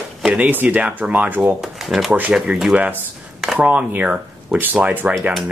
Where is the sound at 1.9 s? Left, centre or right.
Centre.